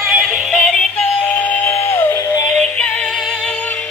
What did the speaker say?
Let it go, let it go.